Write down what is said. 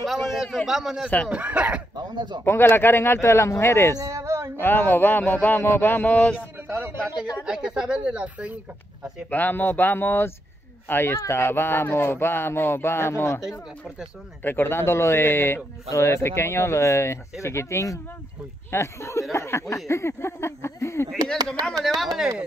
Vamos, Nelson, vamos, Nelson. Vamos, Nelson. Ponga la cara en alto de las mujeres. Vamos, vamos, vamos, vamos. Hay que saber de las técnicas. Así. Vamos, vamos. Ahí está, vamos, vamos, vamos. Recordando lo de pequeño, lo de chiquitín. Oye. Nelson, vámonos, vámonos.